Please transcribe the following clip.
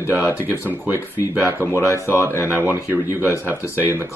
To give some quick feedback on what I thought, and I want to hear what you guys have to say in the